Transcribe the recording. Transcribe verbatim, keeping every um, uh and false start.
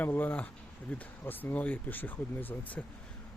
Від основної пішохідної зони. Це.